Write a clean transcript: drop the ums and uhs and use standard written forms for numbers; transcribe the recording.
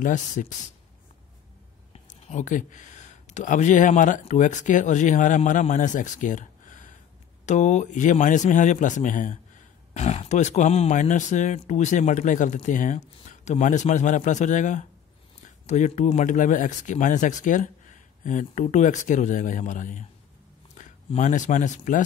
Plus 6। Okay, तो अब ये है हमारा 2x square और ये हमारा minus x square, तो ये माइनस में है और ये प्लस में है, तो इसको हम -2 से मल्टीप्लाई कर देते हैं, तो माइनस माइनस हमारा प्लस हो जाएगा, तो ये 2 multiply by x minus x square 2 2x square हो जाएगा ये हमारा, ये minus minus plus.